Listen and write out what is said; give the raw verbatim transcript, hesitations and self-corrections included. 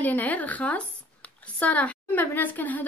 غير رخاص الصراحة. اما بنات كان هذا.